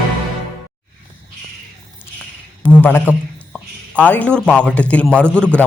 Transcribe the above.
வணக்கம். அரியலூர் மாவட்டத்தில் மருதூர் கிராம.